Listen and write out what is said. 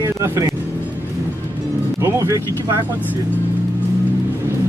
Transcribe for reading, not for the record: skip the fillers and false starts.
ali na frente. Vamos ver o que que vai acontecer.